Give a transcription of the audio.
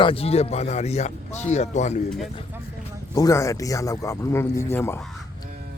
ကြီးတဲ့ဘာသာတွေကရှေ့ကသွားနေပေမဲ့ဗုဒ္ဓရဲ့တရားလောက်ကဘယ်လိုမှမငြိမ်းချမ်းပါဘူး။